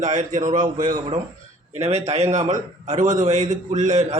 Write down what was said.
1200 ரூபா உபயோகப்படும். எனவே தயங்காமல் 60 வயதுக்குள்ள.